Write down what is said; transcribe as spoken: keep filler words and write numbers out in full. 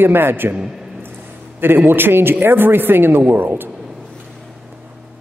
Imagine that it will change everything in the world.